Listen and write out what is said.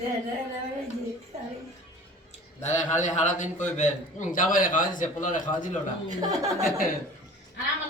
দাদা খালি সারাদিন কইবেন, জামাইরে খাওয়া দিছে, পোলারে খাওয়া দিল না। আর আমার।